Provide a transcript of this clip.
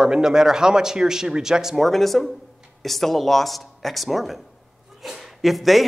No matter how much he or she rejects Mormonism, is still a lost ex-Mormon. If they